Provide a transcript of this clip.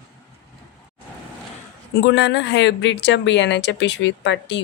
गुणानं हायब्रीडच्या बियाण्याच्या पिशवीत पाटी.